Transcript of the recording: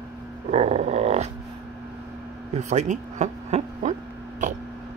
You gonna fight me? Huh? Huh? What?